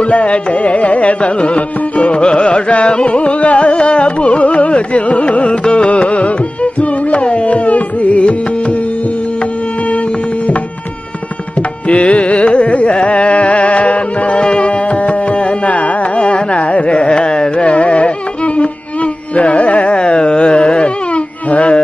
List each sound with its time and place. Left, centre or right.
0.0 s carnatic music: left
9.8 s music: left
11.9 s carnatic music: left